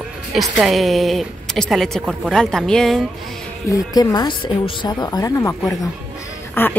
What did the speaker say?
Esta leche corporal también. ¿Y qué más he usado? Ahora no me acuerdo. Ah,